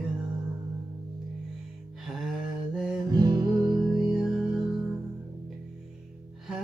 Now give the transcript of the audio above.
Hallelujah.